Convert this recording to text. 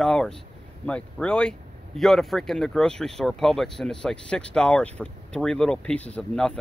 I'm like, really? You go to freaking the grocery store, Publix, and it's like $6 for three little pieces of nothing.